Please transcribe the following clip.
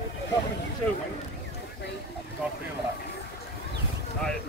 Not realize.